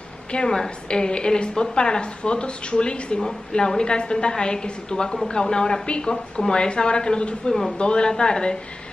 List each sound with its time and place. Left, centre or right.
0.3 s a woman's voice: centre